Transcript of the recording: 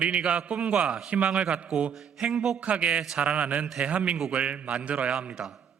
어린이가 꿈과 희망을 갖고 행복하게 자라나는 대한민국을 만들어야 합니다.